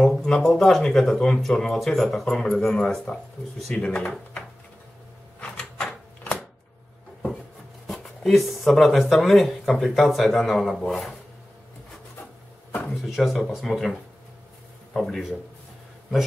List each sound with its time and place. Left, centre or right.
0.2 s speech: centre
5.4 s a sound: centre
7.8 s a sound: centre
9.2 s speech: centre
13.0 s speech: centre
15.0 s speech: centre